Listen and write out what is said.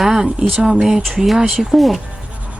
이 점에 주의하시고.